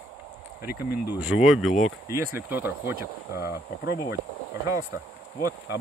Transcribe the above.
Рекомендую. Живой белок. Если кто-то хочет попробовать, пожалуйста. Вот.